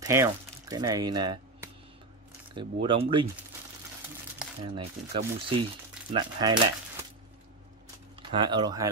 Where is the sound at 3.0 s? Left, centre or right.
Centre.